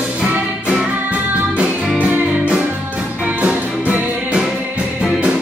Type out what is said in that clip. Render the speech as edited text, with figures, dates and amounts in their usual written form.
Headed down the Atlanta highway.